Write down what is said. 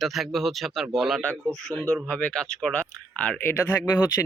এটা থাকবে হচ্ছে আপনার গলাটা খুব সুন্দরভাবে কাজ করা। আর এটা থাকবে হচ্ছে।